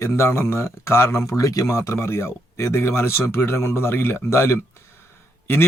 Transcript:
എന്താണെന്ന് കാരണം പുള്ളിക്ക് മാത്രം അറിയാവൂ. ഏതെങ്കിലും മാനസിക പീഡനം കൊണ്ടൊന്നും അറിയില്ല. എന്തായാലും ഇനി.